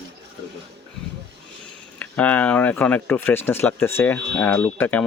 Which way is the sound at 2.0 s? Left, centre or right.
Centre.